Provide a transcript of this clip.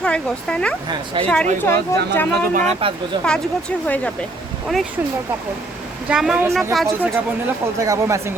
6 গজ, তাই না? হ্যাঁ, শাড়ি 6 গজ, জামা ওড়না 5 গজে হয়ে যাবে। অনেক সুন্দর কাপড়, জামা ওড়না 5 গজ। কাপড় নিলে ফলসে কাপড় ম্যাচিং।